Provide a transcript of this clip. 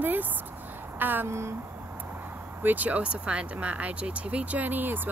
This, which you also find in my IGTV journey as well.